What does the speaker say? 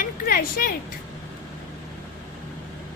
And crush it.